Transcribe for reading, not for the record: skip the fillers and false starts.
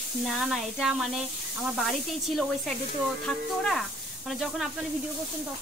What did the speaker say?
না না, এটা মানে আমার বাড়িতেই ছিল, ওই সাইডে তো থাকতো ওরা, মানে যখন আপনারা ভিডিও করছেন তখন।